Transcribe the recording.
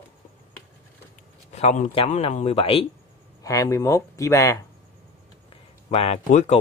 0.57 21 chí 3. Và cuối cùng.